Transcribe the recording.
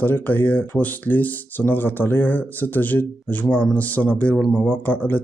الطريقة هي faucet list، سنضغط عليها، ستجد مجموعة من الصنابير والمواقع التي.